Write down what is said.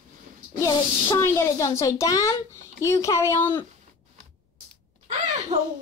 Yeah, let's try and get it done. So Dan, you carry on. Ow!